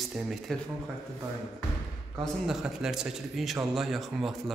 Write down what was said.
Sistemi, telefon xətti daimidir. Qazın da xətləri çəkilib, inşallah yaxın vaxtlarda.